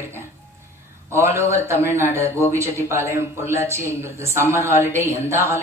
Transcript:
இருக்கேன். All over Tamil Nadu, Gobichettipalayam, Pollachi, எங்களுக்கு summer holiday எந்த ஹாலிடே.